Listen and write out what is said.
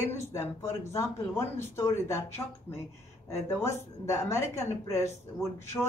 Against them. For example, one story that shocked me, there was the American press would show